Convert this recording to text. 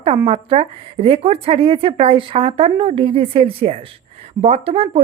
তাপমাত্রা রেকর্ড ছাড়িয়েছে প্রায় 57 degree Celsius. বর্তমান।